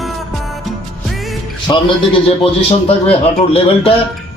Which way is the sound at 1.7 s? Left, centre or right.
Centre.